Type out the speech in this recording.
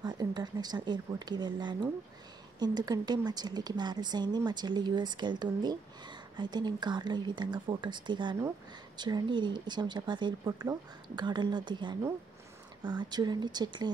International ఎయిర్పోర్ట్కి వెళ్ళాను. ఎందుకంటే మా చెల్లికి మ్యారేజ్ అయింది, మా చెల్లి యూఎస్కి వెళ్తుంది. అయితే నేను కార్లో ఈ విధంగా ఫొటోస్ దిగాను. చూడండి, ఇది శంషాబాద్ ఎయిర్పోర్ట్లో గార్డెన్లో దిగాను. చూడండి చెట్లు.